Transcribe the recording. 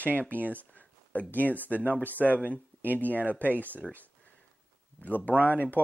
Champions against the number 7 Indiana Pacers. LeBron and Paul.